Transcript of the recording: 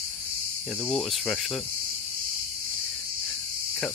Yeah, the water's fresh, look. Cut.